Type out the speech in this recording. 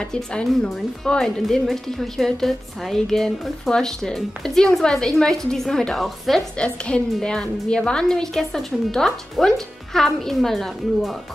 Hat jetzt einen neuen Freund und den möchte ich euch heute zeigen und vorstellen. Beziehungsweise ich möchte diesen heute auch selbst erst kennenlernen. Wir waren nämlich gestern schon dort und haben ihn mal nur